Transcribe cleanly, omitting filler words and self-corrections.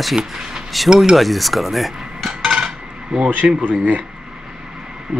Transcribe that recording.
し、醤油味ですからね。もうシンプルにね。